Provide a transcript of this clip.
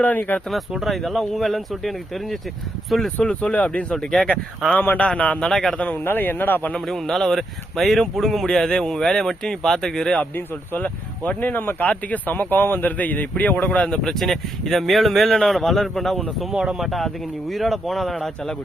நீ கடத்தினா சொல்றா, இதெல்லாம் உன் வேலைன்னு சொல்லிட்டு எனக்கு தெரிஞ்சிச்சு, சொல்லு சொல்லு சொல்லு அப்படின்னு சொல்லிட்டு கேட்க, ஆமாண்டா நான் தானே கடத்தணும், உன்னால என்னடா பண்ண முடியும், உன்னால ஒரு மயிரும் புடுங்க முடியாது, உன் வேலையை மட்டும் நீ பாத்துக்கிறு அப்படின்னு சொல்லிட்டு சொல்ல உடனே நம்ம கார்த்திக்கு சம கோவம் வந்துருது. இதை இப்படியே விடக்கூடாது இந்த பிரச்சனை, இதை மேலும் மேலும் நான் வளர்ப்பேன்டா, உன்னை சும்மா விட மாட்டேன், அதுக்கு நீ உயிரோட போனாதான்டா செல்ல.